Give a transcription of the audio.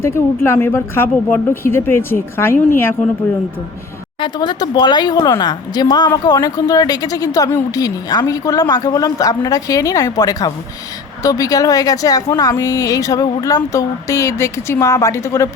থেকে উঠলাম, এবার খাবো, বড্ড খিদে পেয়েছে, খাইও নি এখনও পর্যন্ত। হ্যাঁ, তোমাদের তো বলাই হলো না যে মা আমাকে অনেকক্ষণ ধরে ডেকেছে, কিন্তু আমি উঠিনি। আমি কি করলাম, মাকে বললাম আপনারা খেয়ে নিন, আমি পরে খাবো। তো বিকাল হয়ে গেছে এখন, আমি এই সবে উঠলাম। তো উঠতেই দেখেছি মা বাটিতে করে।